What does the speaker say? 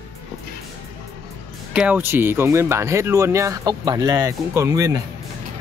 Keo chỉ còn nguyên bản hết luôn nhá. Ốc bản lề cũng còn nguyên này.